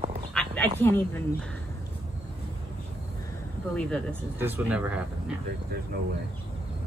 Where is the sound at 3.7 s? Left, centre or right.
Centre.